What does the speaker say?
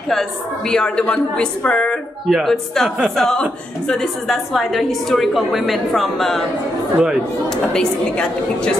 Because we are the one who whisper good stuff. So that's why the historical women from Right. I basically got the pictures.